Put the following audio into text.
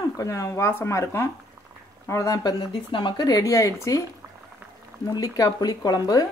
கொஞ்சம் வாசமாக இருக்கும். அவ்வளோதான். இப்போ இந்த டிஷ் நமக்கு ரெடி ஆயிடுச்சு, முள்ளிக்காய் புளிக்குழம்பு.